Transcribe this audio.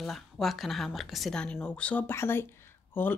Waa kan ahaa marka sidaan inoogu soo baxday hool.